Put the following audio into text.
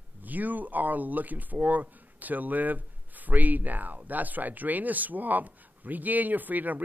You are looking for to live free now. That's right. Drain the swamp, regain your freedom.